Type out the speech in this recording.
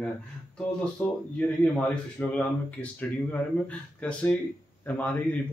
तो दोस्तों ये रही हमारी फिस्टुलोग्राम की स्टडी के बारे में, कैसे हमारी।